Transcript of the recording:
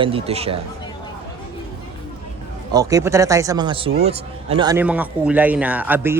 Nandito siya. Okay, punta na tayo sa mga suits. Ano-ano yung mga kulay na available.